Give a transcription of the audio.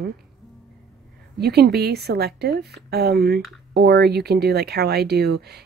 You can be selective, or you can do like how I do.